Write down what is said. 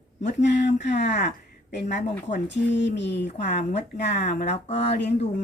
งดงามค่ะ เป็นไม้มงคลที่มีความงดงามแล้วก็เลี้ยงดู